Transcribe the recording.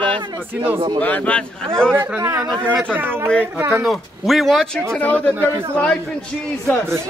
Aquí no. Nuestra niña no se metan. Acá no. We want you to know that there is life in Jesus.